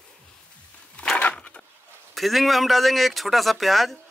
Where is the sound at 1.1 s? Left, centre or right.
Left.